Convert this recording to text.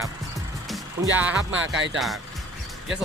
คุณยาครับมาไกลจาก ยโส